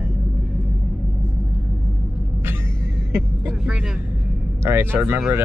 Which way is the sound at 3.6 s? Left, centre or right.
Centre.